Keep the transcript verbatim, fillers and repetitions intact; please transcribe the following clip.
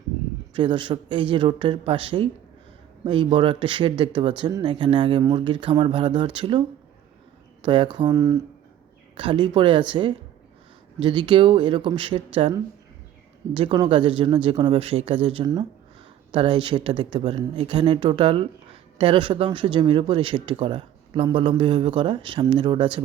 প্রিয় দর্শক, এই যে রোডটার পাশেই এই বড় একটা শেড দেখতে পাচ্ছেন। এখানে আগে মুরগির খামার ভাড়া দেওয়ার ছিল, তো এখন খালি পড়ে আছে। যদি কেউ এরকম শেড চান যে কোনো কাজের জন্য, যে কোনো ব্যবসায়িক কাজের জন্য, তারা এই শেডটা দেখতে পারেন। এখানে টোটাল তেরো শতাংশ জমির উপর এই শেডটি করা, লম্বালম্বিভাবে করা। সামনে রোড আছে।